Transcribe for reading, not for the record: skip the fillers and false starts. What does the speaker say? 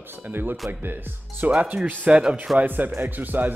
And they look like this. So after your set of tricep exercises,